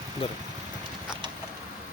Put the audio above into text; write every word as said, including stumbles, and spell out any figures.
बरं.